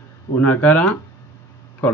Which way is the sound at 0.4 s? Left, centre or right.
Centre.